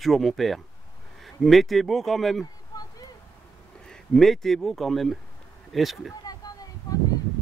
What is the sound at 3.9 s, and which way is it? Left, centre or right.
Speech, centre.